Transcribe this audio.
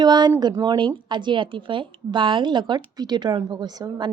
Everyone, good morning. আজি ৰাতিপুৱাই বাৰ লগত ভিডিঅ'টো আৰম্ভ কৰিছোঁ। মানে।